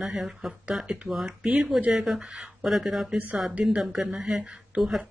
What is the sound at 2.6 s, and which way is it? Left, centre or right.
Speech, centre.